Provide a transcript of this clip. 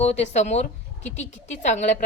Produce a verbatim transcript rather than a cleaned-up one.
ते समोर किती किती चांगल्या.